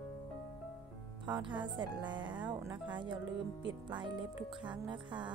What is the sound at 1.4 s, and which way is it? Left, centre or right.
A woman's voice, centre.